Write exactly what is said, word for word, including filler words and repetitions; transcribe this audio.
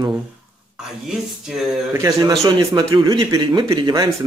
Ну. А есть... э, Так я же ни на что не смотрю. Люди, пере- мы переодеваемся.